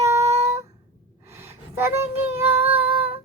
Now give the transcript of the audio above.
사랑해요.